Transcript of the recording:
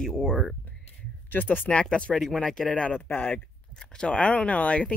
Or just a snack that's ready when I get it out of the bag. So I don't know, like I think